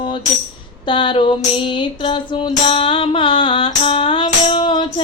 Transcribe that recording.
છે. તારો મિત્ર સુદામા આવ્યો છે.